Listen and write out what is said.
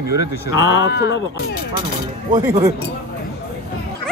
요래 드셔도. 아, 콜라보. 이거.